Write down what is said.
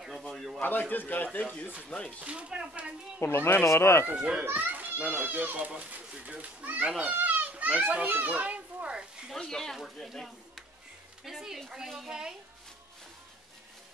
I like this guy. Thank you. This is nice. No, pero para el niño. Por lo menos, ¿verdad? For work. No. Right there, Papa. No. Nice car What are you for work. crying for? Nice car for work. Yeah, thank you. Missy, are you okay?